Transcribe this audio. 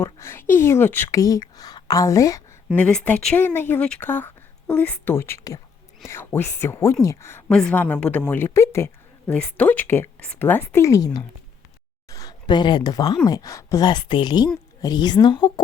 І гілочки, але не вистачає на гілочках листочків. Ось сьогодні ми з вами будемо ліпити листочки з пластиліну. Перед вами пластилін різного.